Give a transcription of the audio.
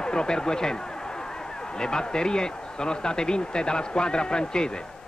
4x200. Le batterie sono state vinte dalla squadra francese.